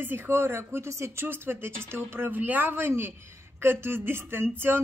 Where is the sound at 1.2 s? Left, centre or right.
Right.